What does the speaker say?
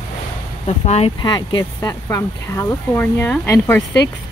The 5-pack gift set from California. And for 6.